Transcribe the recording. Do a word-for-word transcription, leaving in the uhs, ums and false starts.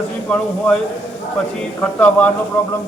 પણ હોય, પછી ખરતા વાળનો પ્રોબ્લેમ.